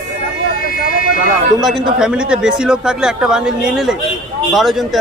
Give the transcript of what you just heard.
তোমরা কিন্তু ফ্যামিলিতে বেশি লোক থাকলে একটা বান্ডিল নিয়ে নিলে 12 জন।